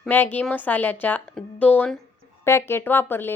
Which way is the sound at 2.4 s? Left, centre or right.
Left.